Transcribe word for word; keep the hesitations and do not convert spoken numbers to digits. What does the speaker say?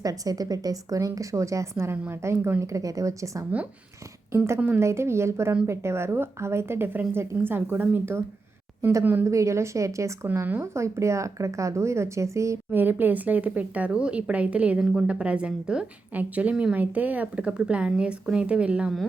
స్పెట్స్ అయితే పెట్టేసుకొని ఇంకా షో చేస్తున్నారనమాట. ఇంకొన్ని ఇక్కడికైతే వచ్చేసాము. ఇంతకు ముందు అయితే విఎల్పురం పెట్టేవారు. అవైతే డిఫరెంట్ సెట్టింగ్స్, అవి కూడా మీతో ఇంతకు ముందు వీడియోలో షేర్ చేసుకున్నాను. సో ఇప్పుడు అక్కడ కాదు, ఇది వచ్చేసి వేరే ప్లేస్లో అయితే పెట్టారు. ఇప్పుడైతే లేదనుకుంటా ప్రజెంట్. యాక్చువల్లీ మేమైతే అప్పటికప్పుడు ప్లాన్ చేసుకుని అయితే వెళ్ళాము.